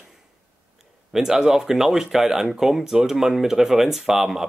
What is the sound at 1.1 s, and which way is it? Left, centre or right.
Speech, centre.